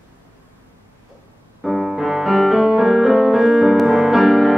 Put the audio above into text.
(no speech)